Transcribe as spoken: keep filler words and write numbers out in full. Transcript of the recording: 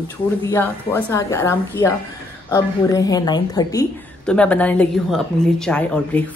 छोड़ दिया, थोड़ा सा आके आराम किया। अब हो रहे हैं नाइन थर्टी, तो मैं बनाने लगी हूँ अपने लिए चाय और ब्रेकफास्ट।